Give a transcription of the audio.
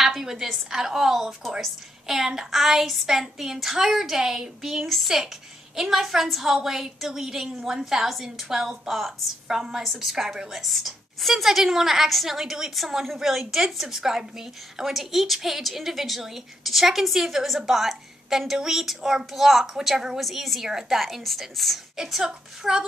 Happy with this at all, of course, and I spent the entire day being sick in my friend's hallway deleting 1,012 bots from my subscriber list. Since I didn't want to accidentally delete someone who really did subscribe to me, I went to each page individually to check and see if it was a bot, then delete or block whichever was easier at that instance. It took probably